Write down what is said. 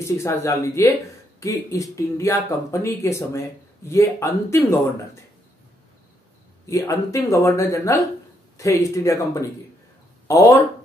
इसी के साथ जान लीजिए कि east India company के समय ये अंतिम गवर्नर थे, ये अंतिम गवर्नर जनरल थे east India company के। और